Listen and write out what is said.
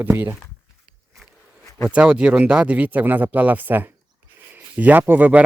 Подвір'я. Оця от єрунда, дивіться, як вона заплела все. Я повибирав.